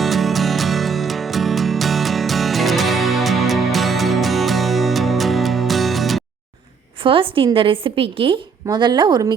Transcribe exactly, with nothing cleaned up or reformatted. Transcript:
First இந்த ரெசிபிக்கு முதல்ல ஒரு.